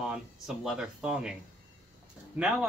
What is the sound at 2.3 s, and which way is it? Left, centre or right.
Speech, centre.